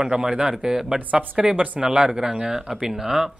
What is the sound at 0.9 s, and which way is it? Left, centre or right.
Speech, right.